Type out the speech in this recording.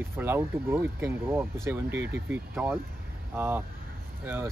If allowed to grow, it can grow up to 70-80 feet tall.